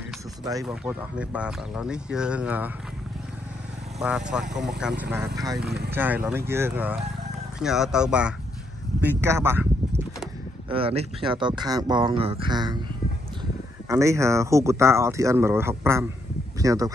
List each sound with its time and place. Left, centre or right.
0.5 s speech: centre
4.0 s speech: centre
5.6 s speech: right
5.9 s speech: centre
10.7 s speech: centre
13.8 s speech: centre